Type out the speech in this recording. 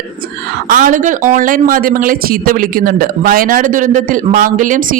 ആളുകൾ ഓൺലൈൻ മാധ്യമങ്ങളെ ചീത്ത വിളിക്കുന്നുണ്ട്. വയനാട് ദുരന്തത്തിൽ മാംഗല്യം.